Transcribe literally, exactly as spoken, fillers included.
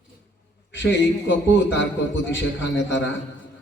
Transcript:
সেই কপোত আর কপোতি সেখানে তারা।